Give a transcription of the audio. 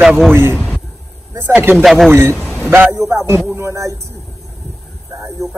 Ta voye. Men sa ke m ta voye. Bagay yo pa bon pou nou an Ayiti. Bagay yo.